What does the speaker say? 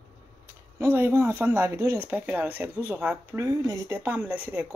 Nous arrivons à la fin de la vidéo. J'espère que la recette vous aura plu. N'hésitez pas à me laisser des